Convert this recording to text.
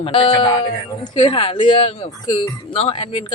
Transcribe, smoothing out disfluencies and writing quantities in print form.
เป็นกระดาษได้ไงวะ คือหาเรื่องแบบคือเนาะแอดมิน